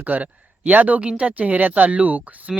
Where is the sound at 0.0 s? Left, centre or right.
Right.